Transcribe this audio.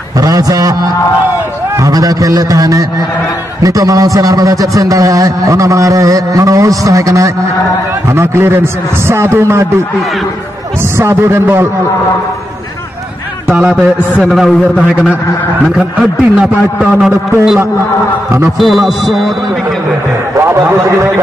राजा हमेदा खेल ले तहने नितो माड़ांग सेन आर मेदा चेत सेन दाड़ेयाय ओना माड़ांग रे मनोज तहे कनाय अना क्लियरेंस साधु मार्डी साधु रेन बॉल तालाते सेनरा उयहर तहे कना मेनखान अड्डी नपाय टर्न नोडे पोला अना पोला शॉट।